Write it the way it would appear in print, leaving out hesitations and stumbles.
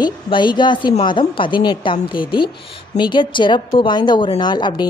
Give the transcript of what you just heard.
வைகாசி மாதம் 18ஆம் தேதி மிகச் சிறப்பு வாய்ந்த ஒரு நாள்.